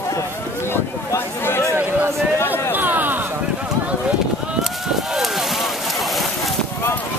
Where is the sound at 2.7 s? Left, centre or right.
Right.